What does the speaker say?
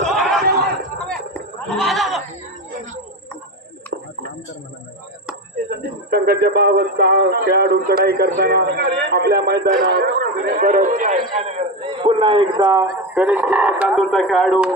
संघाच्या 52 खेळाडू चढाई करताना आपल्या मैदानात परत पुन्हा एकदा गणेश चांदूरचा खेळाडू.